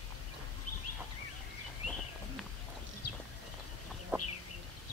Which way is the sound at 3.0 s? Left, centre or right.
Left.